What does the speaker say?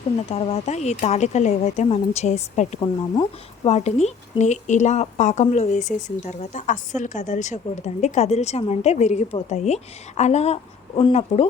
తర్వాత ఈ తాలికలు ఏవైతే మనం చేసి పెట్టుకున్నామో వాటిని ఇలా పాకంలో వేసేసిన తర్వాత అస్సలు కదల్చకూడదండి. కదిల్చామంటే విరిగిపోతాయి. అలా ఉన్నప్పుడు.